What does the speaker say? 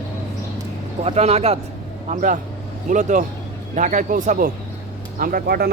কটা নাগাদ আমরা মূলত ঢাকায় পৌঁছাবো, আমরা কটা।